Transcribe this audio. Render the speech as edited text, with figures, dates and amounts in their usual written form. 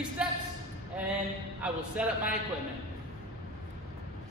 Steps, and I will set up my equipment.